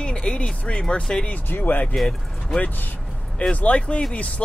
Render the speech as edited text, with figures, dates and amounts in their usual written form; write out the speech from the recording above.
1983 Mercedes G-Wagon, which is likely the